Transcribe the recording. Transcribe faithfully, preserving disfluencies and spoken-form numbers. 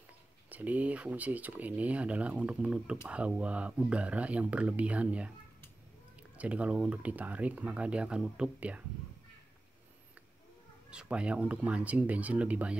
Jadi fungsi cuk ini adalah untuk menutup hawa udara yang berlebihan ya. Jadi kalau untuk ditarik maka dia akan nutup ya, supaya untuk mancing bensin lebih banyak.